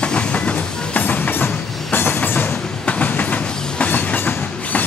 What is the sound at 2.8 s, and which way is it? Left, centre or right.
Train, left.